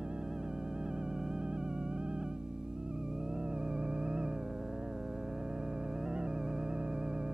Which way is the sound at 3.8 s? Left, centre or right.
Centre.